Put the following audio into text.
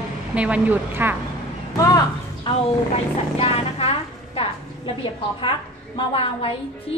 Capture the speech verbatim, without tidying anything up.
ในวันหยุดค่ะ ก็เอาใบสัญญานะคะกับระเบียบหอพักมาวางไว้ที่